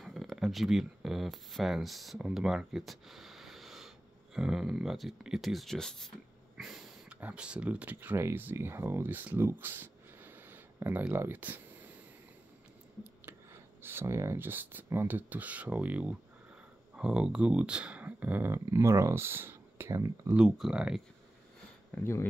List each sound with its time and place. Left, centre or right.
0.0 s speech: centre
6.5 s snort: centre
7.1 s speech: centre
9.5 s a sound: right
13.2 s speech: right
18.5 s speech: right
20.4 s speech: centre
20.7 s speech: centre
21.9 s speech: left